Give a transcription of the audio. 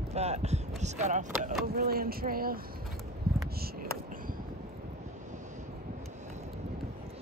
But I just got off the Overland Trail. Shoot.